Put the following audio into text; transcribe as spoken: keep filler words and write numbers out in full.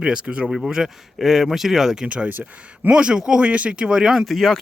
Обрізків зроблю, бо вже е, матеріали кінчаються. Може, в кого є ще які варіанти, як.